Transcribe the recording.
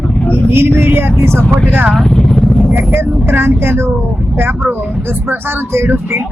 ఈ నీలి మీడియాకి సపోర్ట్గా డెక్కన్ క్రానికల్ పేపరు దుష్ప్రచారం చేయడం స్టీల్.